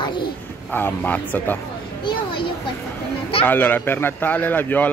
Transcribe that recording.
Ammazzata. Io voglio questo per Natale. Allora, per Natale la Viola.